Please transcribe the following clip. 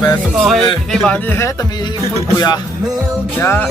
Aw hei keimahni heta mi hi Puipuia. Ya.